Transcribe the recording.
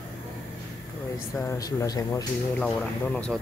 Todas estas las hemos ido elaborando nosotros.